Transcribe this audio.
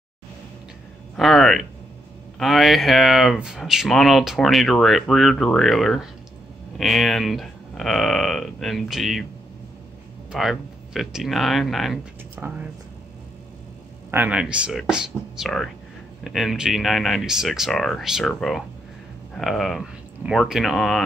Alright, I have Shimano Tourney rear derailleur and MG 559, 955, 996, sorry, MG 996R servo. I'm working on